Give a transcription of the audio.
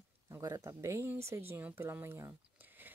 Agora tá bem cedinho pela manhã.